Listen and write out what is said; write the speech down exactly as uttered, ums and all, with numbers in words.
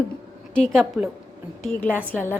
Tea కప్పులు, tea గ్లాసులలో.